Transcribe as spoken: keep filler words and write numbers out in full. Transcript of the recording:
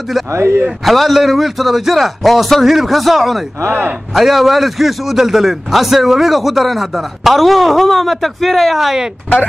Dilay. Xawaadleyna wiil toddoba jir ah oo sab hilib ka soo cunay ayaa waalidkiisu u daldaleen, asay webiga ku dareen haddana. Arwuhu xuma ma takfiiray ahaayeen?